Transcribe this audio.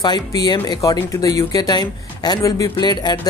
PM according to the UK time and will be played at the